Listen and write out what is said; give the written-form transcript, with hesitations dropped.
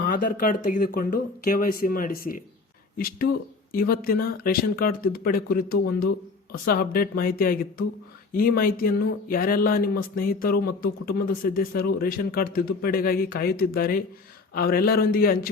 Aadhaar card ತೆಗೆದುಕೊಂಡು KYC ಮಾಡಿಸಿ. ಇಷ್ಟು ಇವತ್ತಿನ ರೇಷನ್ ಕಾರ್ಡ್ ತಿದ್ದುಪಡಿ ಕುರಿತು ಒಂದು ಹೊಸ ಅಪ್ಡೇಟ್ ಮಾಹಿತಿಯಾಗಿತ್ತು. ಈ ಮಾಹಿತಿಯನ್ನು ಯಾರೆಲ್ಲ ನಿಮ್ಮ ಸ್ನೇಹಿತರು ಮತ್ತು ಕುಟುಂಬದ ಸದಸ್ಯರು ರೇಷನ್ ಕಾರ್ಡ್ ತಿದ್ದುಪಡಿಗಾಗಿ ಕಾಯುತ್ತಿದ್ದಾರೆ, ಅವರೆಲ್ಲರೊಂದಿಗೆ ಹಂಚಿ.